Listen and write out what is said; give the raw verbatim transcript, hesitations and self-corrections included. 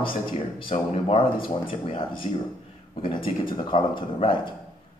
Set here. So when we borrow this one set, we have zero. We're gonna take it to the column to the right.